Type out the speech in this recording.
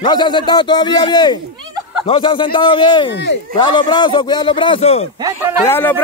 No se han sentado todavía bien. No se han sentado bien. Cuidado los brazos, cuidado los brazos. Cuidado los brazos.